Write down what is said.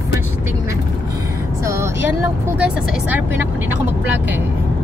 Fresh tingnan. So, yan lang po guys. Sa SRP na ako, hindi na ako mag-vlog eh.